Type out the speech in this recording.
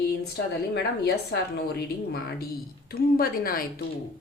ಇನ್ಸ್ಟಾದಲ್ಲಿ, "Madam, yes or no reading ಮಾಡಿ, ತುಂಬ ದಿನ ಆಯಿತು."